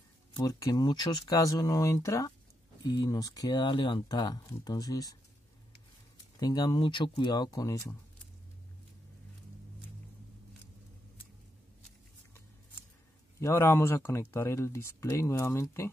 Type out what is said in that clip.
porque en muchos casos no entra y nos queda levantada. Entonces tengan mucho cuidado con eso. Y ahora vamos a conectar el display nuevamente.